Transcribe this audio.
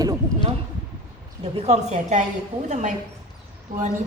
เนาะ เดี๋ยวพี่ก้องเสียใจอีกอู้ทำไม ตัวนี้